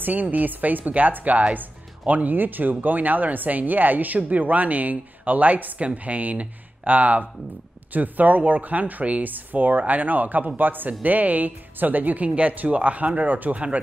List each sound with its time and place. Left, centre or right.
0.0 s speech: right